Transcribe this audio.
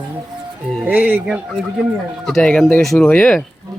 এটা এখান থেকে শুরু হয়ে।